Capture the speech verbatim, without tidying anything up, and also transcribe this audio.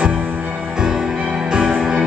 (no speech)